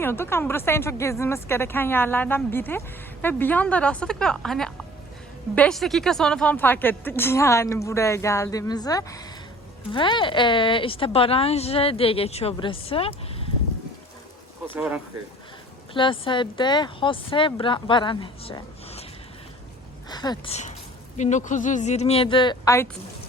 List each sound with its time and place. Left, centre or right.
0.0 s a woman's voice: centre
14.8 s speech: centre
15.9 s a woman's voice: centre
20.1 s a woman's voice: centre